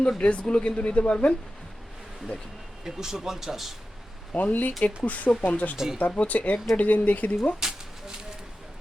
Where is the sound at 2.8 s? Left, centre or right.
Centre.